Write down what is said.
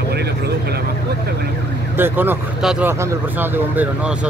Por ahí lo produjo la mascota. Desconozco, está trabajando el personal de bomberos, no.